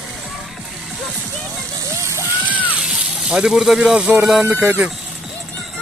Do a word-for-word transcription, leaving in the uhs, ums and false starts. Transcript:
Hadi burada biraz zorlandık hadi.